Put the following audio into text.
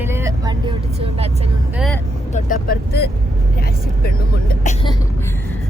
വണ്ടി ഓടിച്ചുകൊണ്ട് അച്ഛനുണ്ട്, തൊട്ടപ്പുറത്ത് രാശി പെണ്ണുമുണ്ട്.